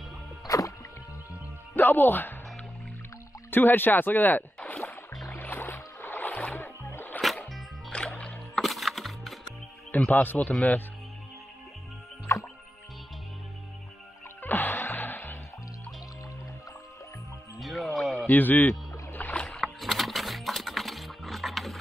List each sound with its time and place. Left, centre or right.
0.5 s music: left
1.8 s speech: left
3.4 s speech: left
5.3 s music: left
8.2 s rowboat: centre
8.6 s music: centre
9.8 s speech: left
12.3 s music: left
14.4 s music: left
17.6 s music: centre
18.3 s rowboat: left
19.3 s rowboat: centre
19.6 s music: centre